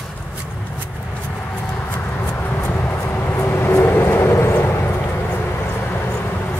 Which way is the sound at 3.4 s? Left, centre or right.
Left.